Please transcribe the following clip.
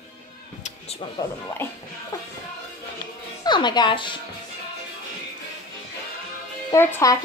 Just want to throw them away. Oh my gosh. They're attacking.